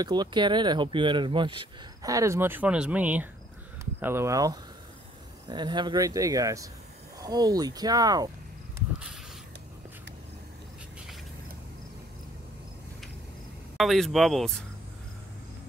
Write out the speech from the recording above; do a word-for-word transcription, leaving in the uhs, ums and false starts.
Quick look at it. I hope you had as much had as much fun as me. L O L. And have a great day, guys. Holy cow. All these bubbles.